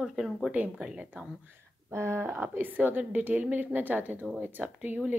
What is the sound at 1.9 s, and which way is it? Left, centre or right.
Speech, right.